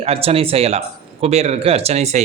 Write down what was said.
அர்ச்சனை செய்யலாம். குபேரருக்கு அர்ச்சனை செய்யலாம்.